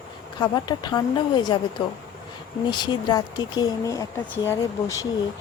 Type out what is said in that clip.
খাবারটা ঠান্ডা হয়ে যাবে তো। নিশীথ রাত্রিকে এনে একটা চেয়ারে বসিয়ে।